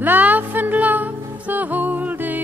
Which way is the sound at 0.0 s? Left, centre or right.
Right.